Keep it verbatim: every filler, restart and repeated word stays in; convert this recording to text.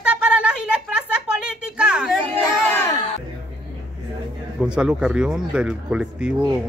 Para las y las presas políticas. Gonzalo Carrión, del colectivo.